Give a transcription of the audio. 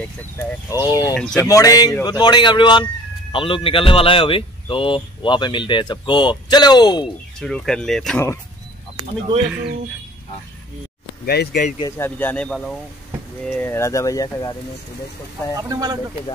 देख सकता है। ओ good morning, good morning everyone. हम लोग निकलने वाला है अभी, तो वहाँ पे मिलते हैं सबको। चलो शुरू कर लेता हूँ। আমি গৈ আছো। Guys guys guys, अभी जाने वाला हूँ। ये राजा भैया का गाड़ी में, तो देख सकता है। लेके।